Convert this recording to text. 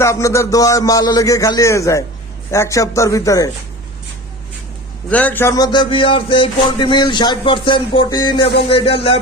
আপনাদের দোয়ায় মাল লেগে খালি হয়ে যায় এক সপ্তাহের ভিতরে। যাই হোক, সম্মত বিয়ার্স, এই পোলট্রি মিল 60% প্রোটিন এবং এটা ল্যাব।